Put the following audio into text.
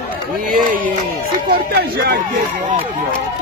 Ni yeye. Si cortège yake.